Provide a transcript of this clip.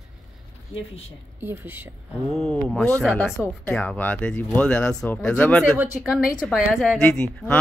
ये फिश है, ये फिश है। ओ माशाअल्लाह, बहुत ज्यादा सॉफ्ट है। क्या बात है जी, बहुत ज्यादा सॉफ्ट है, जबरदस्त। वो चिकन नहीं चबाया जाएगा। जी जी।